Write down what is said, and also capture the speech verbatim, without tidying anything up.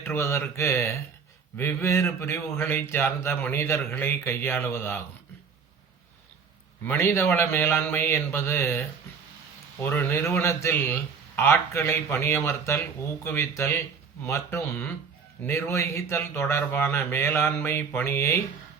நிறைவேற்றுவதற்கு வெவ்வேறு பிரிவுகளைச் சார்ந்த மனிதர்களை கையாளுவதாகும். மனிதவள மேலாண்மை என்பது ஒரு நிறுவனத்தில் ஆட்களை பணியமர்த்தல், ஊக்குவித்தல் மற்றும் நிர்வகித்தல் தொடர்பான மேலாண்மை பணியை.